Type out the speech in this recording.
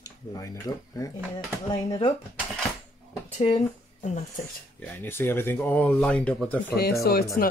Line it up, yeah. Yeah, line it up, turn, and that's it. Yeah, and you see everything all lined up at the front there. So it's not.